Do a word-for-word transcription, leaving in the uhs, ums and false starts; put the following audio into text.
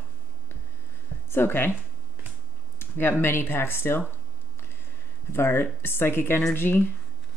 It's okay. We got many packs still. Of our Psychic Energy.